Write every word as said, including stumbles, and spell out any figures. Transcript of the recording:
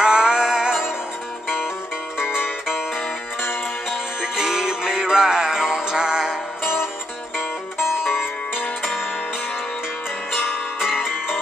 Try to keep me right on time.